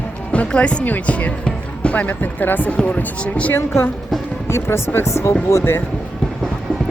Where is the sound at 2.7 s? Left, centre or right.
Left.